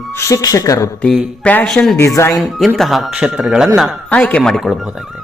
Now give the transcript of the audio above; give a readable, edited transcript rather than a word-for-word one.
ಶಿಕ್ಷಕ ವೃತ್ತಿ, fashion design ಇಂತಹ ಕ್ಷೇತ್ರಗಳನ್ನು ಆಯ್ಕೆ ಮಾಡಿಕೊಳ್ಳಬಹುದಾಗಿದೆ.